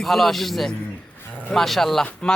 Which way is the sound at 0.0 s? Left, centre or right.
Centre.